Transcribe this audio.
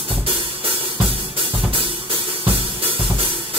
(no speech)